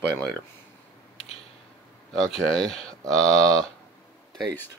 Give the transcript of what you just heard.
Explain later. Okay, taste.